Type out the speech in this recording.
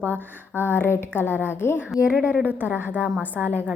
Red ಕಲರಾಗಿ ಎರಡೆರಡು ತರಹದ ಮಸಾಲೆಗಳು.